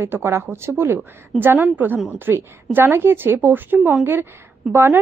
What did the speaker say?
করা হচ্ছে বলেও জানান প্রধানমন্ত্রী। জানা গিয়েছে, পশ্চিমবঙ্গের।